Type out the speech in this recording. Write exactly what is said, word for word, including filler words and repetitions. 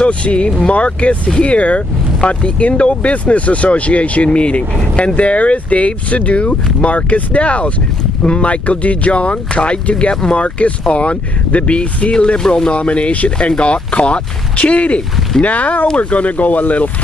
See Marcus here at the Indo Business Association meeting. And there is Dave Sidhu, Marcus Dowse. Michael DeJong tried to get Marcus on the B C Liberal nomination and got caught cheating. Now we're gonna go a little